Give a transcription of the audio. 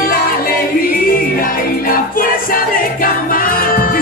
La alegría y la fuerza de Camar.